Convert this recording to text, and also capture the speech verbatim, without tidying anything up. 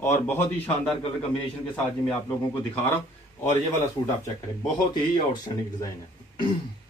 और बहुत ही शानदार कलर कॉम्बिनेशन के साथ जी मैं आप लोगों को दिखा रहा हूँ। और ये वाला सूट आप चेक करें, बहुत ही आउटस्टैंडिंग डिजाइन है।